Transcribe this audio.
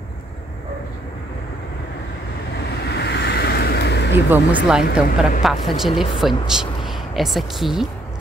E vamos lá então para a pata de elefante. Essa aqui.